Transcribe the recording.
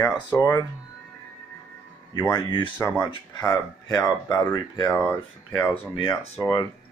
Outside. You won't use so much power, battery power, if the power's on the outside.